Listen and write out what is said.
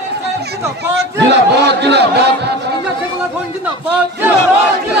জিন্দাবাদ, জিন্দাবাদ। Indian secular front জিন্দাবাদ।